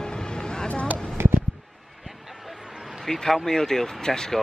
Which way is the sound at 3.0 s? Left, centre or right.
Centre.